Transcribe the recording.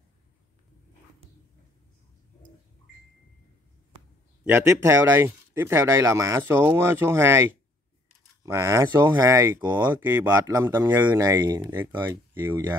Và tiếp theo đây là mã số 2. Mã số 2 của cây bệt Lâm Tâm Như này, để coi chiều dài.